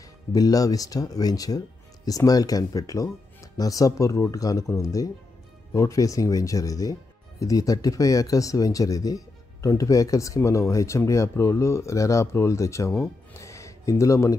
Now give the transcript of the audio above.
బిల్లా vista venture Ismail ఖాన్పేట్లో Narsapur road కానుకుని ఉంది. Road facing venture ఇది. ఇది 35 ఏకర్స్ వెంచర్. ఇది 25 ఏకర్స్కి మనం HMD approval, RERA approval తెచ్చాము. ఇందులో మనకి.